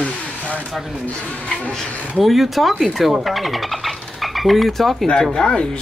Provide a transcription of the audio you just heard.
Who are you talking to? Who are you talking to? That guy.